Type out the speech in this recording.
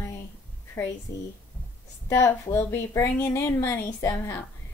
My crazy stuff will be bringing in money somehow.